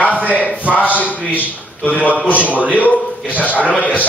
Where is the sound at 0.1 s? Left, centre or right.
Right.